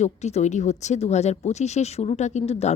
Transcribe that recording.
যোগটি তৈরি হচ্ছে 2025-এর শুরুটা কিন্তু দারুণ।